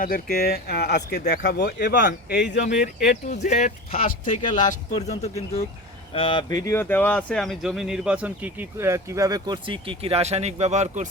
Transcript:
আপনাদেরকে আজকে দেখাবো এবং এই জমির A to Z first থেকে লাস্ট পর্যন্ত কিন্তু ভিডিও দেওয়া আছে। আমি জমি নির্বাচন কি কি কিভাবে করছি, কি কি রাসায়নিক ব্যবহার করছি।